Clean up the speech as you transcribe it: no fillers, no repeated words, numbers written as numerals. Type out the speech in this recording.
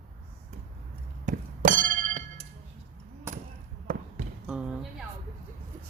Nie miało być 10.